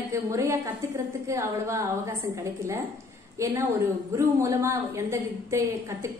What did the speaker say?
எனக்கு முறையா கத்துக்கிறதுக்கு அவ்வளவா அவகாசம் கிடைக்கல. ஏன்னா ஒரு குரு மூலமா எந்த வித்தையை கத்து.